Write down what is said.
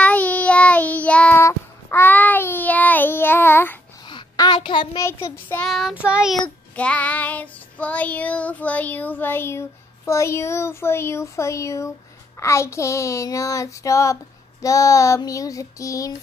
I can make some sound for you guys. For you, for you, for you, for you, for you, for you. I cannot stop the music.